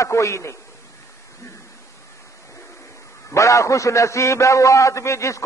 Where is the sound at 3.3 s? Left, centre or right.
Left.